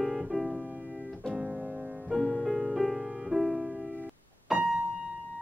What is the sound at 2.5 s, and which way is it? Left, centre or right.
Music, centre.